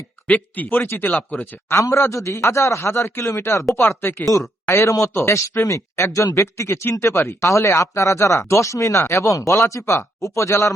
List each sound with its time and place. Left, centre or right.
0.3 s speech: left
1.7 s a man's voice: left
3.8 s a man's voice: left